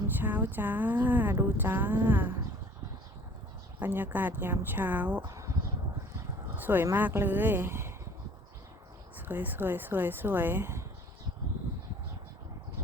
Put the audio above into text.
เช้าจ้า ดูจ้า บรรยากาศยามเช้า สวยมากเลย สวยสวยสวยสวย